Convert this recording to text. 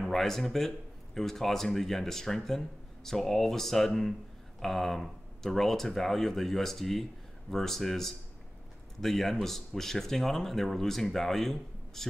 Rising a bit, it was causing the yen to strengthen. So all of a sudden, the relative value of the USD versus the yen was shifting on them, and they were losing value.